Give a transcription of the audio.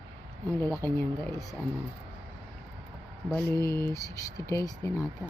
Ang lalaki niyan, guys. Ano, bali 60 days din ata.